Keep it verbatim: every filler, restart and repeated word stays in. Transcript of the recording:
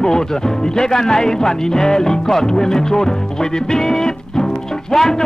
Boat. He take a knife and he nearly cut with me throat with the beep. One.